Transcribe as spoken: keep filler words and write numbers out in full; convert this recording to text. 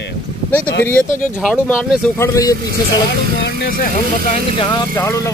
नहीं तो फिर ये तो जो झाड़ू मारने से उखड़ रही है पीछे सड़क। झाड़ू मारने से हम बताएंगे, जहाँ आप झाड़ू।